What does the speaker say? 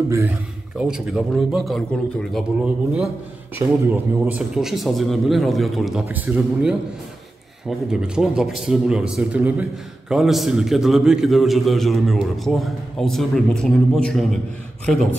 კაუჩუკი დაბოლოება, კოლექტორი დაბოლოებულია. შემოდივართ მეორე სექტორში, საძინებელი რადიატორი დაფიქსირებულია. ვაკვირდებით, ხო? დაფიქსირებული არის წერტილები, გალესილი კედლები, კიდევ ერთხელ და ერთხელ ვიმეორებ, ხო? აუცილებელი მოთხოვნილება ჩვენი. ვხედავთ.